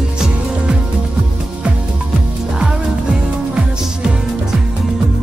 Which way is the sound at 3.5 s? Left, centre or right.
Centre.